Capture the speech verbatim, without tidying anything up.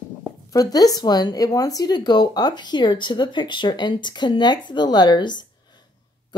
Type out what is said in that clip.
For this one, it wants you to go up here to the picture and connect the letters.